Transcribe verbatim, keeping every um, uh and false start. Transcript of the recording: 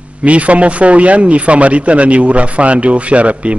Mifamahofaho ihany ny famaritana ny ora ahafahan'ireo fiarabe.